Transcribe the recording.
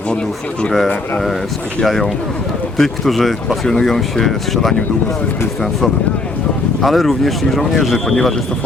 Zawodów, które skupiają tych, którzy pasjonują się strzelaniem długodystansowym, ale również i żołnierzy, ponieważ jest to